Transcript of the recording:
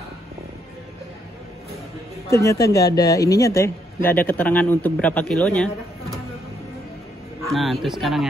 Ternyata nggak ada ininya teh, nggak ada keterangan untuk berapa kilonya. Nah, itu sekarang ya.